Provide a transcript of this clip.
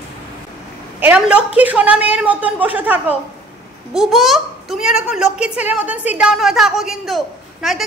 এরম লক্ষ্মী সোনা মেয়ের মতন বসে থাকো। বুবু, তুমি এরকম লক্ষ্মী ছেলের মতন সিট ডাউন হয়ে থাকো কিন্তু, নয়তো।